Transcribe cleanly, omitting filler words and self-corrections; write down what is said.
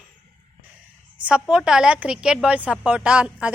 சப்போட்டாவில் cricket ball சப்போட்டா.